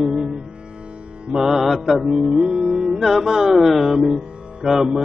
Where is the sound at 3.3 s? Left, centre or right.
Centre.